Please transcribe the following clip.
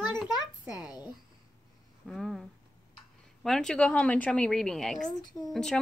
What does that say? Why don't you go home and show me reading eggs? And show